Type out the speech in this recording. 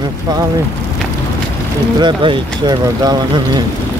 Fali i treba ići, evo, dala nam je.